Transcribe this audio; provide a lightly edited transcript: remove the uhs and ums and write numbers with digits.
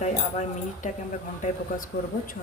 তাই আবার মিনিটটাকে আমরা ঘন্টায় প্রকাশ করব।